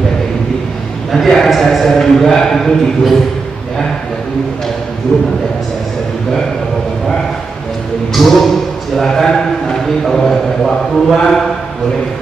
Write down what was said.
PT Inti. Nanti akan saya share juga itu di grup ya. Jadi di grup nanti akan saya share juga ke bapak-bapak dan ke ibu. Silakan nanti kalau ada waktu luang boleh.